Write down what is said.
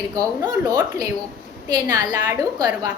ઘઉંનો લોટ લેવો, તેના લાડુ કરવા.